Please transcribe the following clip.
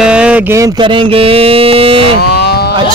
गेंद करेंगे।